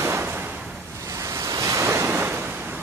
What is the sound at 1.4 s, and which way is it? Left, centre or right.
Waves, right.